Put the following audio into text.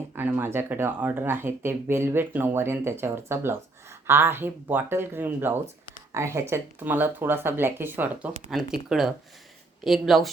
आणि माझ्याकडे ऑर्डर आहे ते वेल्वेट नऊवारी आणि त्याच्यावरचा ब्लाऊज. हा आहे bottle green blouse आणि ह्याच्यात तुम्हाला थोडासा ब्लॅकिश वाटतो आणि तिकडं एक ब्लाऊज.